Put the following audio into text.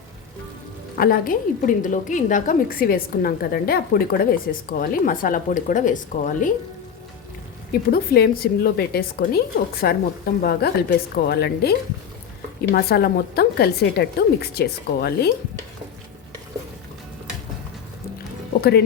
అలాగే ఇప్పుడు ఇందులోకి ఇందాక మిక్సీ వేసుకున్నాం కదండి, ఆ పొడి కూడా వేసేసుకోవాలి. మసాలా పొడి కూడా వేసుకోవాలి. ఇప్పుడు ఫ్లేమ్ సిమ్లో పెట్టేసుకొని ఒకసారి మొత్తం బాగా కలిపేసుకోవాలండి. ఈ మసాలా మొత్తం కలిసేటట్టు మిక్స్ చేసుకోవాలి. ఒక 2